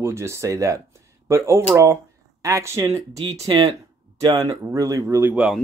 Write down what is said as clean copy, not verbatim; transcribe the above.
We'll just say that. But overall, action, detent, done really, really well.